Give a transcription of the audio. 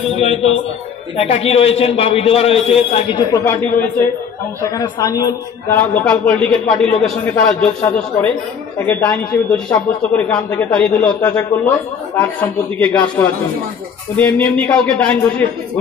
যদি হয়তো একাকী রয়েছেন বা বিধবা রয়েছে, তার কিছু প্রপার্টি রয়েছে এবং সেখানে স্থানীয় যারা লোকাল পলিটিক্যাল পার্টির লোকের সঙ্গে তারা যোগ সাজস করে, তাকে ডাইন হিসেবে দোষী সাব্যস্ত করে গ্রাম থেকে তাড়িয়ে দিল, অত্যাচার করলো তার সম্পত্তিকে গ্রাস করার জন্য। কিন্তু এমনি এমনি কাউকে ডাইন ঘোষিত।